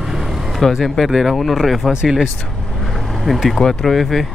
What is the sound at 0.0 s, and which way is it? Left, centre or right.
Vehicle, centre.